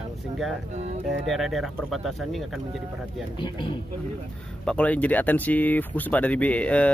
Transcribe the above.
Sehingga daerah-daerah perbatasan ini akan menjadi perhatian kita. Pak, kalau yang jadi atensi khusus Pak dari